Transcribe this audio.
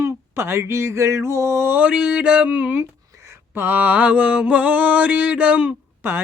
பழிகள் ஓரிடம், பாவம் ஓரிடம்.